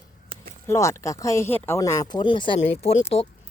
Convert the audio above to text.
รอดก็ค่อยเฮ็ดเอาหน้าฝนว่าซั่นนี่ฝนตก